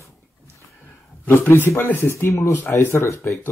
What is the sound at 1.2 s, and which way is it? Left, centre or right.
A man's voice, left.